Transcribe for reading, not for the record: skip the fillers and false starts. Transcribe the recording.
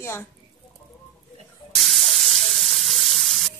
Yeah.